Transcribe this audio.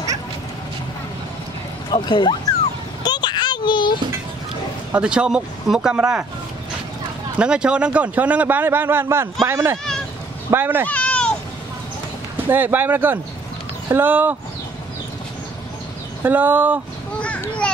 OK អត់ទៅឈរមុខកាមេរ៉ាហ្នឹងហើយឈរហ្នឹងកូនឈរហ្នឹងឲ្យបានបានបានបានបែរមកនេះបែរមកនេះនេះបែរមកនេះកូន Hello Hello.